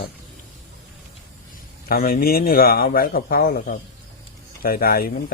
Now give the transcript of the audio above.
ถ้าไม่มีนี่ก็เอาใบกะเพราแหละครับ ใส่ได้อยู่เหมือนกัน